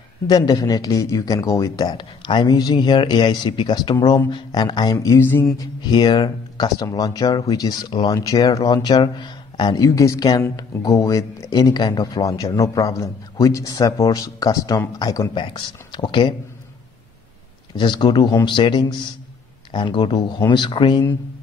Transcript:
then definitely you can go with that. I'm using here AICP custom ROM, and I'm using here custom launcher, which is Lawnchair launcher, and you guys can go with any kind of launcher, no problem, which supports custom icon packs. Okay, just go to home settings and go to home screen.